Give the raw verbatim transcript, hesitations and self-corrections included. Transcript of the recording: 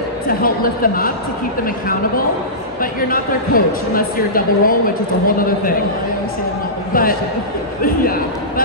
To help lift them up, to keep them accountable, but you're not their coach unless you're a double role, which is a whole other thing. I always say I'm not the But yeah.